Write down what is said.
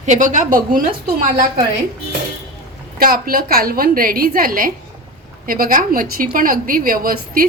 हे बघा, बघूनच तुम्हाला कळेल का आपलं कालवण रेडी झालंय. हे बघा, मच्छी पण अगदी व्यवस्थित.